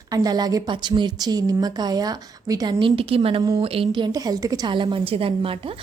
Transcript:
And అలాగే పచ్చిమిర్చి, నిమ్మకాయ, వీటన్నింటికి మనము ఏంటి అంటే హెల్త్కి చాలా మంచిదన్నమాట.